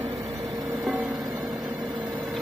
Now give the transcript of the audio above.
(no speech)